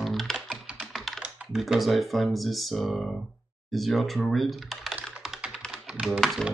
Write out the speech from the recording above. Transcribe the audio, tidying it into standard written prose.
Because I find this easier to read, but